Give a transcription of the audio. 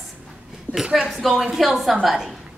The Crips go and kill somebody.